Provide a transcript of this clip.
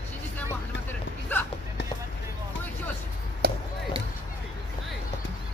新人戦も始まってる。行くぞ。攻撃表示。